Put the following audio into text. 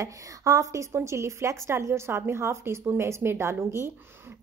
Half teaspoon chilli flakes डाली और साथ में हाफ टी स्पून मैं इसमें डालूंगी।